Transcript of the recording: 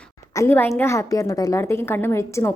അല്ലി ഭയങ്കര ഹാപ്പി ആയിരുന്നു കേട്ടോ. എല്ലായിടത്തേക്കും കണ്ണ് മിഴിച്ച്.